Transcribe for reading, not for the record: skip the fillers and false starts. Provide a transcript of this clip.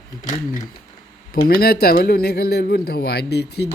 อีกรุ่นหนึ่ง ผมไม่แน่ใจว่ารุ่นนี้เขาเรียกรุ่นถวายดีที่